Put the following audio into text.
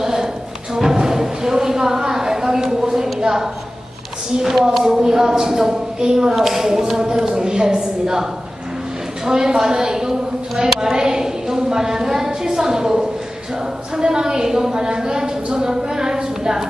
저와 재홍이가 한 알까기 보고서입니다. 지우와 재홍이가 직접 게임을 하고 보고서 형태로 정리하였습니다. 저의 말의 이동 방향은 실선으로, 상대방의 이동 방향은 점선으로 표현하였습니다.